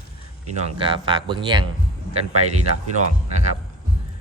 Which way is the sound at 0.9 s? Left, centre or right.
Centre.